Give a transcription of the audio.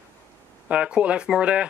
Quarter length mirror there.